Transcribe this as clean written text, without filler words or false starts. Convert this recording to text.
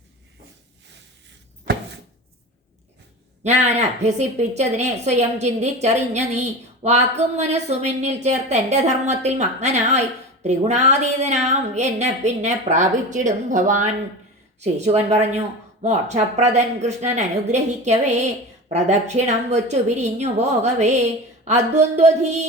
ഞാൻ അഭ്യസിപ്പിച്ചതിനെ സ്വയം ചിന്തിച്ചറിഞ്ഞ നീ വാക്കും മനസ്സും എന്നിൽ ചേർത്ത് എന്റെ ധർമ്മത്തിൽ മഗ്നനായി ത്രിഗുണാതീതനാം എന്നെ പിന്നെ പ്രാപിച്ചിടും ഭവാൻ. ശ്രീശുകൻ പറഞ്ഞു, മോക്ഷപ്രദൻ കൃഷ്ണൻ അനുഗ്രഹിക്കവേ പ്രദക്ഷിണം വച്ചു പിരിഞ്ഞു പോകവേ അദ്വന്ദ്വധീ.